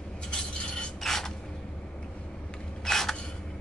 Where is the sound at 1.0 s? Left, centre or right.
Centre.